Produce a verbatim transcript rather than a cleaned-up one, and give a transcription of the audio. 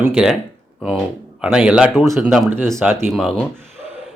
காமிக்கிறேன். ஆனால் எல்லா டூல்ஸ் இருந்தால் மட்டும் இது சாத்தியமாகும்.